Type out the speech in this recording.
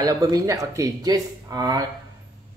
Kalau berminat, okay, just.